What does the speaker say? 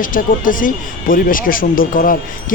চেষ্টা করতেছি পরিবেশকে সুন্দর করার।